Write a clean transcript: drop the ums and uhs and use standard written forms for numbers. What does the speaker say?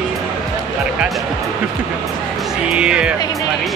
Barkada. Si Marie.